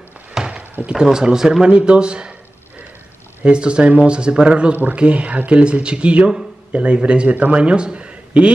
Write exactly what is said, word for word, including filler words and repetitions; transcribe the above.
Aquí tenemos a los hermanitos. Estos también vamos a separarlos porque aquel es el chiquillo, ya la diferencia de tamaños. Y